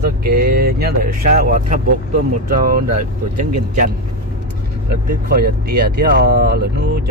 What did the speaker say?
Cái nhớ để xa và tháp bột tôi một trâu để của chân gần chân là tức khỏi tiền thì là nu.